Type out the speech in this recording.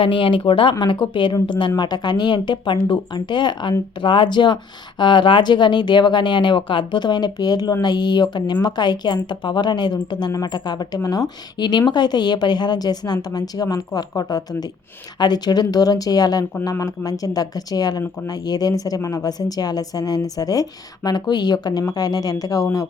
అని కూడా మనకు పేరుంటుందన్నమాట. కని అంటే పండు, అంటే రాజగని దేవగని అనే ఒక అద్భుతమైన పేర్లు ఉన్న ఈ యొక్క నిమ్మకాయకి అంత పవర్ అనేది ఉంటుందన్నమాట. కాబట్టి మనం ఈ నిమ్మకాయతో ఏ పరిహారం చేసినా అంత మంచిగా మనకు వర్కౌట్ అవుతుంది. అది చెడుని దూరం చేయాలనుకున్నా, మనకు మంచిని దగ్గర చేయాలనుకున్నా, ఏదైనా సరే మనం వశం చేయాల్సిన సరే మనకు ఈ యొక్క నిమ్మకాయ అనేది ఎంతగా.